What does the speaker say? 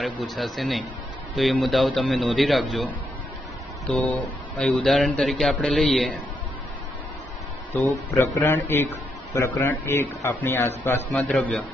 પૂછાશે નહીં, તો એ મુદ્દાઓ તમે નોંધી રાખજો. તો અહીં ઉદાહરણ તરીકે આપણે લઈએ તો પ્રકરણ 1, આપણી આસપાસમાં દ્રવ્ય.